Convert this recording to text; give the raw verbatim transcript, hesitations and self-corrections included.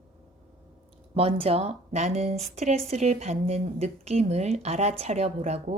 먼저 나는 스트레스를 받는 느낌을 알아차려 보라고.